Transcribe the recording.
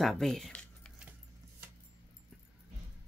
A ver.